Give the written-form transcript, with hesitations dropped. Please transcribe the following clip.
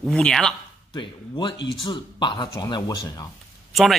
5年了。对，我一直把它装在我身上。装在。